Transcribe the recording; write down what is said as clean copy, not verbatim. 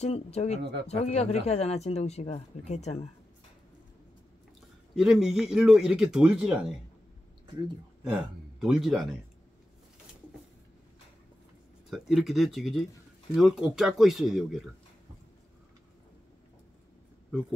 저기가 그렇게 하잖아. 진동 씨가 그렇게 했잖아. 이러면 이게 일로 이렇게 돌질 않아. 그러죠. 예, 돌질 않아. 자, 이렇게 됐지, 그지? 이걸 꼭 잡고 있어야 돼, 여기를. 이걸 꼭.